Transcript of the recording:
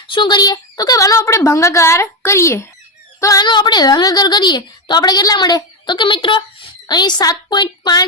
શું કરીએ? તો કે આનો આપણે ભાગાકાર કરીએ. તો આનો આપણે ભાગાકાર કરીએ તો આપણે કેટલા મળે? તો કે મિત્રો, અહીં 7.5.